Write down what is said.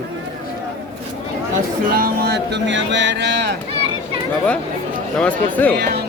আসসালামু আলাইকুম ইয়া ভাইরা। বাবা নামাজ পড়ছো?